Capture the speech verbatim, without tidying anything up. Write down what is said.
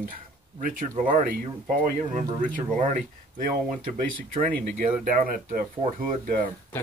Richard Velarde, you, Paul, you remember Richard Velarde? They all went to basic training together down at uh, Fort Hood. Uh,